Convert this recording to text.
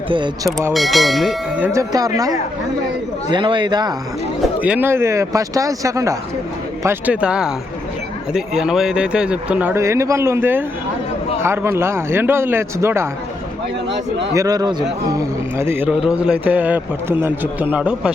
అయితే హెచ్చ బాబు అయితే ఉంది. ఏం చెప్తారన్నా? 85? ఎన్నో ఇది? ఫస్టా సెకండా? ఫస్ట్ అయితా. అది 85 అయితే చెప్తున్నాడు. ఎన్ని పనులు ఉంది? 6 పనులా? ఎన్ని రోజులు వేయచ్చు దూడ? 20 రోజులు. అది 20 రోజులు అయితే పడుతుందని చెప్తున్నాడు. ఫస్ట్.